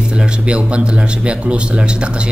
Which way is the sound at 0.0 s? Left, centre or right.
Centre.